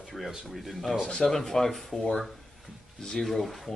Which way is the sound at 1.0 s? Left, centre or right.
Centre.